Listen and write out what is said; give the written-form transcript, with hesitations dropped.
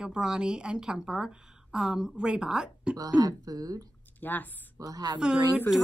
Bronny and Kemper, Raybot. We'll have food. Yes. We'll have food, drinks.